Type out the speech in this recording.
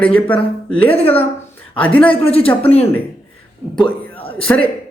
ఏం చెప్పారా? లేదు కదా. అధినాయకులు వచ్చి చెప్పనీయండి. సరే.